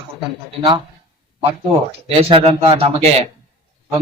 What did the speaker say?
ಕೊಟ್ಟಂತ ದಿನ ಮತ್ತು ದೇಶಾದ್ಯಂತ ನಮಗೆ.